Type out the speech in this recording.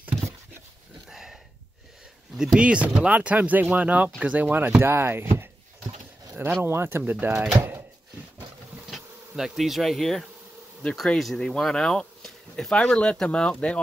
The bees, a lot of times they want out because they want to die. And I don't want them to die. Like these right here, they're crazy. They want out. If I were to let them out, they